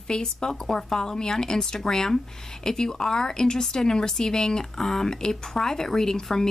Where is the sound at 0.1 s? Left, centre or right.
Centre.